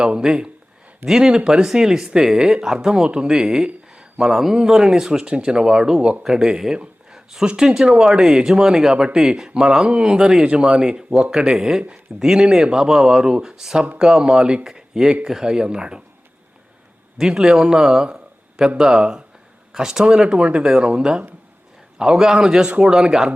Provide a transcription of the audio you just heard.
ఉంది. దీనిని పరిశీలిస్తే అర్థమవుతుంది, మనందరినీ సృష్టించిన వాడు ఒక్కడే, సృష్టించిన వాడే యజమాని కాబట్టి మనందరి యజమాని ఒక్కడే. దీనినే బాబావారు సబ్కా మాలిక్ ఏక్ హై అన్నాడు. దీంట్లో ఏమన్నా పెద్ద కష్టమైనటువంటిది ఏమైనా ఉందా? అవగాహన చేసుకోవడానికి?